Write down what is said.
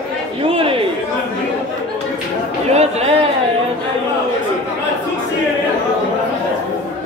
Yuri! E André, André Yuri.